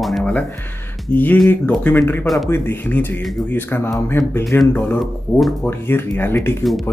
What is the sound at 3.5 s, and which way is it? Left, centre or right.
Speech, left.